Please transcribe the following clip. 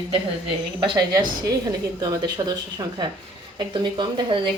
দেখা যায় যে বাসায় যে আসছি, এখানে কিন্তু আমাদের সদস্য সংখ্যা একদমই কম। দেখা যায়।